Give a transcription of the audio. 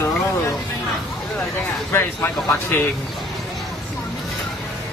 Where is my kapaching?